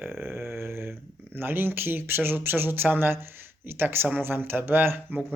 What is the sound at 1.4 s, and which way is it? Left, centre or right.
Speech, right.